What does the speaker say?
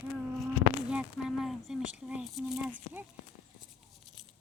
Jak mama wymyśliła, jak mnie nazwie.